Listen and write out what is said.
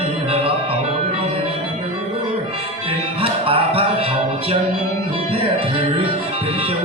รับเอาเด้อแม่เด้อ เป็นพระป่าพระเขาเชียงหรือแพ้ถือ เป็นเขียว